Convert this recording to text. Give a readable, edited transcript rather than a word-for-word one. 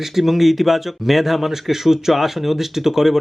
দৃষ্টিভঙ্গি ইতিবাচক। মেধা মানুষকে সুউচ্চ আসনে অধিষ্ঠিত করে।